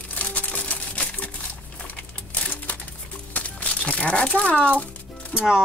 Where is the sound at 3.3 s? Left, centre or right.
Left.